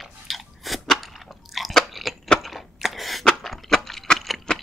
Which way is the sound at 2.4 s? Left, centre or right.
Centre.